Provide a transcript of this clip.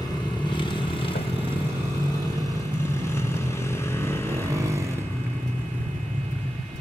(no speech)